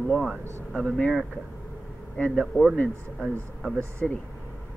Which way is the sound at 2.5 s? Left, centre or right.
Left.